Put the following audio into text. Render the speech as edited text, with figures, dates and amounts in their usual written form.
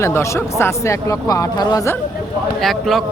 দর্শক চাচ্ছে 1,18,000, 1 লক্ষ।